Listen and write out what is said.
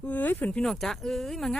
เอ้ย ผุ้นพี่น้องจ๋า เอ้ย มาง